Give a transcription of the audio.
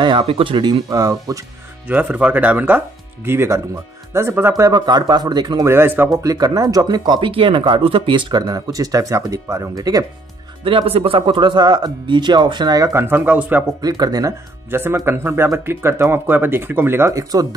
यहाँ पे कुछ रिडीम कुछ जो है फ्री फायर के डायमंड का गिव कर दूंगा। Then simple आपको यहाँ पर कार्ड पासवर्ड देखने को मिलेगा, इस पर आपको क्लिक करना है, जो आपने कॉपी किया है ना कार्ड उसे पेस्ट कर देना, कुछ इस टाइप से यहाँ पे देख पा रहे होंगे, ठीक है। Then यहाँ पे सिंपल आपको थोड़ा सा नीचे ऑप्शन आएगा कंफर्म का, उस पर आपको क्लिक कर देना। जैसे मैं कंफर्म पे यहाँ पे क्लिक करता हूँ, आपको यहाँ पे देखने को मिलेगा 110।